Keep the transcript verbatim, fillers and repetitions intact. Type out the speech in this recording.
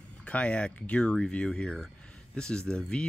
Kayak gear review here. This is the V.